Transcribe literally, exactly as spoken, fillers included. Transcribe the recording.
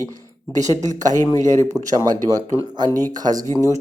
देशातील काही मीडिया रिपोर्टच्या माध्यमातून आणि खाजगी न्यूज.